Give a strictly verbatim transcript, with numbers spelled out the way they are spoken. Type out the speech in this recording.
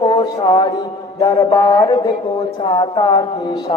सारी, दरबार देखो छाता के।